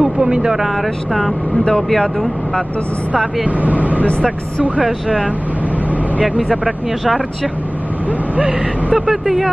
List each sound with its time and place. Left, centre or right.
0.3 s speech: centre
1.6 s speech: left
3.4 s speech: right
8.5 s speech: centre
9.1 s speech: centre